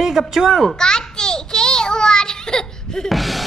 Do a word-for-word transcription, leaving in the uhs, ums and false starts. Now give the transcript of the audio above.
นี่กับช่วง ก๊อตจิขี้อวด